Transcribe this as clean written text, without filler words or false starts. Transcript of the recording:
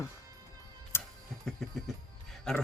อ